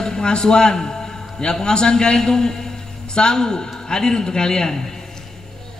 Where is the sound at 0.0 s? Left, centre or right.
Left.